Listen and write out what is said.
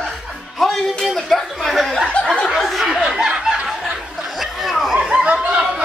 How you hit me in the back of my head?